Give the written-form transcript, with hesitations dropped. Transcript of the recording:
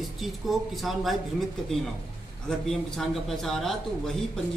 इस चीज़ को किसान भाई भ्रमित कतई ना हो। अगर पीएम किसान का पैसा आ रहा है तो वही पंजीकरण।